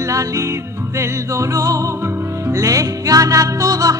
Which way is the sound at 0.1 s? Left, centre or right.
Right.